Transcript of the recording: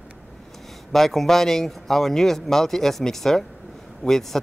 By combining our newest Multi-S mixer with